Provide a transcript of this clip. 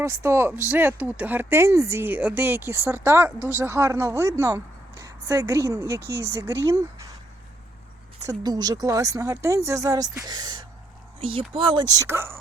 Просто вже тут гортензії, деякі сорта дуже гарно видно. Це green, якийсь green. Це дуже класна гортензія. Зараз тут є паличка.